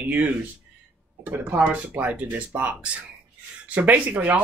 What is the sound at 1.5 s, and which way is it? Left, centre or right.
Speech, right.